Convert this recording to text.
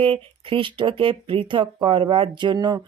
খ্রিস্টকে পৃথক করবার জন্য।